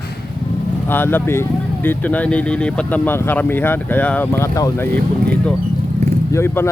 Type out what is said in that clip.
Labi, dito na inililipat ng mga karamihan, kaya mga tao naiipon dito. Yung iba na.